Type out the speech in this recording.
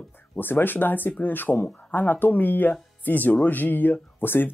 Você vai estudar disciplinas como anatomia, fisiologia, você